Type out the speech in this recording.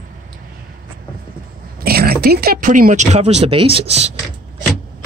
And I think that pretty much covers the bases.